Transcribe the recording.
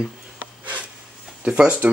Det første,